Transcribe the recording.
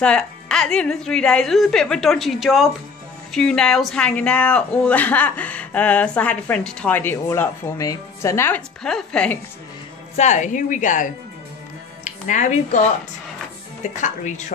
So at the end of 3 days, it was a bit of a dodgy job, a few nails hanging out, all that. So I had a friend to tidy it all up for me. So now it's perfect. So here we go. Now we've got the cutlery tray.